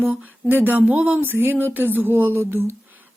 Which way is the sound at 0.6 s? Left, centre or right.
Right.